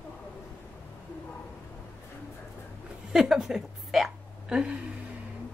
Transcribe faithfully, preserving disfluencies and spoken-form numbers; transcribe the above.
Meu Deus do céu.